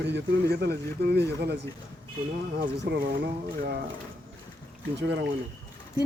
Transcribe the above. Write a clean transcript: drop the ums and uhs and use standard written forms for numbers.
Hiyettún nige telaisi, hiyettún nige telaisi. Hono 5 bosór hono 300 gram óino.